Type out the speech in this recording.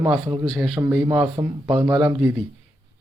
മാസങ്ങൾക്ക് ശേഷം മെയ് മാസം 14-ാം തീയതി.